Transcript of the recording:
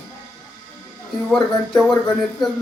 ती वर्गण त्या वर्गणीतनंच.